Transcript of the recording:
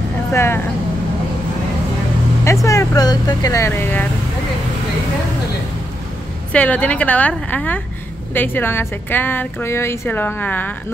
O sea, eso es el producto que le agregaron. Se lo tienen que lavar, ajá. De ahí se lo van a secar, creo yo, y se lo van a...